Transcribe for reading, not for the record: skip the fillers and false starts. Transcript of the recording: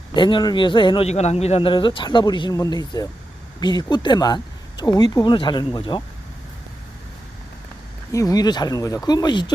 내년을 위해서 에너지가 낭비된다 해서 잘라버리시는 분도 있어요. 미리 꽃대만 저 위부분을 자르는 거죠. 이 위를 자르는 거죠. 그건 뭐.